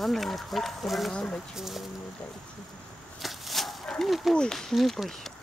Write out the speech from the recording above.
Надо, не хочет, не Все равно надо. собачьего не ударить. Не бойся, не бойся.